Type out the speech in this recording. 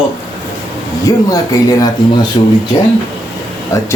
Yun mga kailan natin mga sulit dyan. At